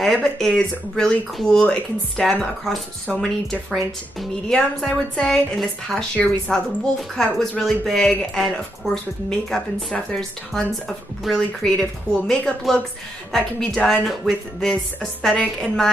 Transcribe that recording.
Is really cool. It can stem across so many different mediums, I would say. In this past year, we saw the wolf cut was really big, and of course with makeup and stuff, there's tons of really creative, cool makeup looks that can be done with this aesthetic in mind.